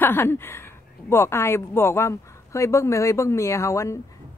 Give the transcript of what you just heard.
บอกอ้าย บอกว่า เฮ้ย เบิ่งแม่ เฮ้ย เบิ่งเมียเฮา อัน